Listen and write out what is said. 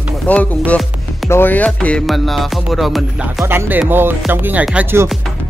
Đôi cũng được. Đôi thì mình hôm vừa rồi mình đã có đánh demo trong cái ngày khai trương.